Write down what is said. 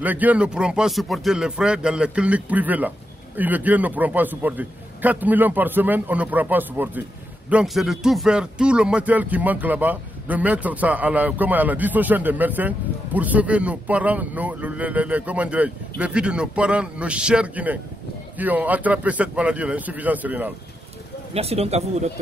Les Guinéens ne pourront pas supporter les frais dans les cliniques privées là. Les Guinéens ne pourront pas supporter. 4 millions par semaine, on ne pourra pas supporter. Donc c'est de tout faire, tout le matériel qui manque là-bas, de mettre ça à la disposition des médecins pour sauver nos parents, comment dirais-je, les vies de nos parents, nos chers Guinéens qui ont attrapé cette maladie, l'insuffisance rénale. Merci donc à vous, docteur.